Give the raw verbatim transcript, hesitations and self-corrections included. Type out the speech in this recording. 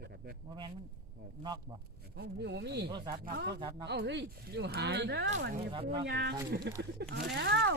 บ่แม่นมันนอกบ่ เอ้านิ้วบ่มี โทรศัพท์นอกโทรศัพท์นอก เอ้าเฮ้ยนิ้วหาย เด้อวันนี้ปูยางเอาแล้ว